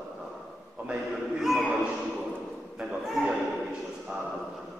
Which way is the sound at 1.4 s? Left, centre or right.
Centre.